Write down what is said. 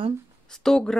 100 грамм.